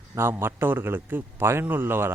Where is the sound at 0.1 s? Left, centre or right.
Right.